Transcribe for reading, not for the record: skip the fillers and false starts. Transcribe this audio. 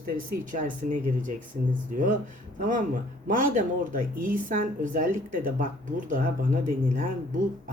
Gösterisi içerisine gireceksiniz diyor. Tamam mı? Madem orada iyisen, özellikle de bak burada bana denilen bu.